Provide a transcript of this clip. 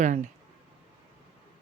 చూడండి.